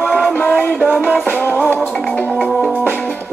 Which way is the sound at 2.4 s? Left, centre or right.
Centre.